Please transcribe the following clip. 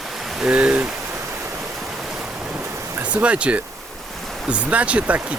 Słuchajcie, znacie taki